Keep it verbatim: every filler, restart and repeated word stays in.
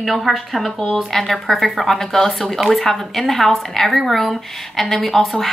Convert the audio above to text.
No harsh chemicals, and they're perfect for on the go. So we always have them in the house in every room. And then we also